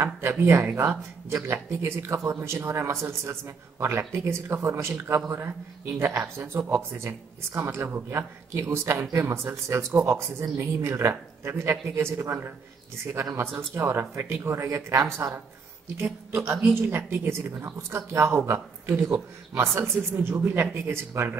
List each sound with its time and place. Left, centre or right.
0.0 s speech: right
16.3 s speech: right